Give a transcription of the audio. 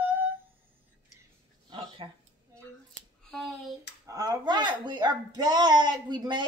Okay. Hey. All right, we are back. We made.